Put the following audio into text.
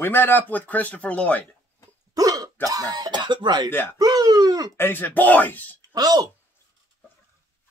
We met up with Christopher Lloyd. Doc Brown, yeah. Right. Yeah. And he said, boys! Oh!